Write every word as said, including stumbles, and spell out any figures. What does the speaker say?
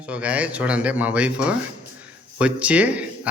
So guys చూడండి, మా wife వచ్చి.